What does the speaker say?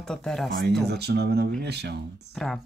To teraz Fajnie tu. Zaczynamy nowy miesiąc. Prawda.